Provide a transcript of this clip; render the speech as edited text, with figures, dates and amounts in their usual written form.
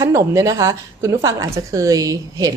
ขนมเนี่ยนะคะ คุณผู้ฟังอาจจะเคยเห็น